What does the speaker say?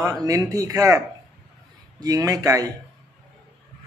เน้นที่แคบ ยิงไม่ไกล